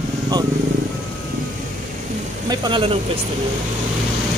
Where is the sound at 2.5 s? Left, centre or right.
Centre.